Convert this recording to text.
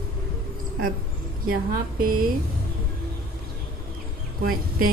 अब यहाँ पे।